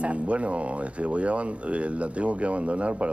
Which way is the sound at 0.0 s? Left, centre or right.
Right.